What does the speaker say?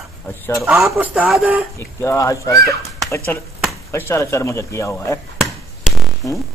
हशर। आप उस्ताद हैं। ये क्या हशर हशर हशर हशर मुझे किया हुआ है?